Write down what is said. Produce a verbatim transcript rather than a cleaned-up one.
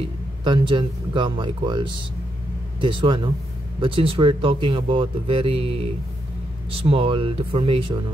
Tangent gamma equals this one, no? But since we're talking about a very small deformation, no?